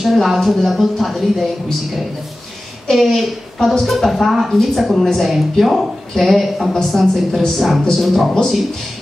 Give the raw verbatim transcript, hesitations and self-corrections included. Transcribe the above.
L'altro della bontà delle idee in cui si crede. E Padoa-Schioppa fa, inizia con un esempio che è abbastanza interessante, se lo trovo, sì.